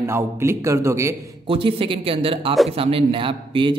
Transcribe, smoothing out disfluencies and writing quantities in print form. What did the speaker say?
Now click कर दोगे, कुछ ही सेकंड के अंदर आपके सामने नया पेज।